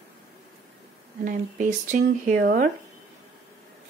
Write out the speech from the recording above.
And I'm pasting here.